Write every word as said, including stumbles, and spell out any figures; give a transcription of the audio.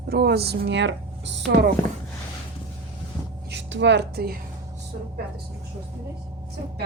Розмір сорок четвертий, сорок п'ятий, сорок шостий десь. сорок п'ятий.